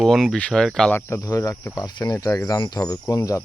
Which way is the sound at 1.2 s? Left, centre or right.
Left.